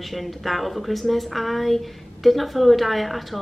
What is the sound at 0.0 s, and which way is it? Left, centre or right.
A woman's voice, centre.